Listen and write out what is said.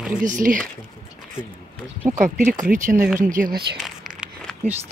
Привезли. Ну как, перекрытие, наверное, делать. Видишь,